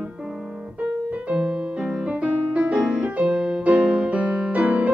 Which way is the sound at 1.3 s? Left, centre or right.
Right.